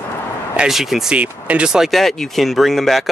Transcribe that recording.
As you can see. And just like that, you can bring them back